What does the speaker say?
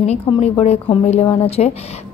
ઝીણી ખમણી વડે ખમણી લેવાના છે.